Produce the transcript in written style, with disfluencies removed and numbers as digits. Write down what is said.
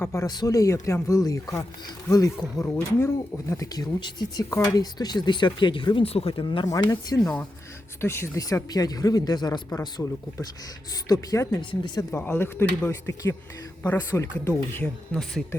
Парасоля є прям велика, великого розміру. От на такій ручці цікавій. 165 гривень. Слухайте, ну нормальна ціна. 165 гривень, де зараз парасолю купиш? 105 на 82. Але хто любить ось такі парасольки довгі носити.